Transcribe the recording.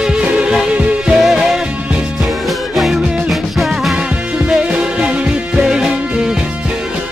We really tried to make it, baby.